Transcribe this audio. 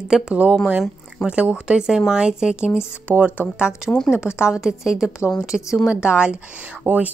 Дипломи, можливо, хтось займається якимось спортом. Так, чому б не поставити цей диплом чи цю медаль? Ось.